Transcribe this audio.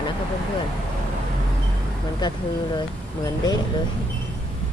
นะคะเพื่อนๆ เหมือนกระทือเลย เหมือนเด๊ะเลย